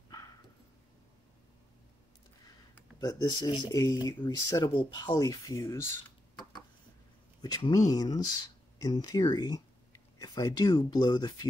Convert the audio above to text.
But this is a resettable polyfuse, which means, in theory, if I do blow the